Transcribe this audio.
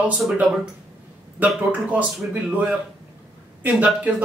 Also be doubled. The total cost will be lower. In that case, the